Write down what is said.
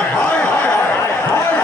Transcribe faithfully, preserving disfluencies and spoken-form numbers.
हाय हाय।